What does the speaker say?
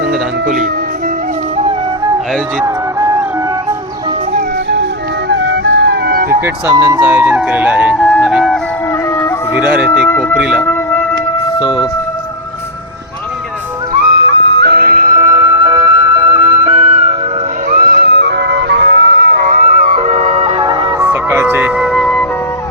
संघ धानकोली आयोजित क्रिकेट सामन्यांचं आयोजन केलेलं आहे आम्ही विरार येथे कोपरीला. सो सकाळचे.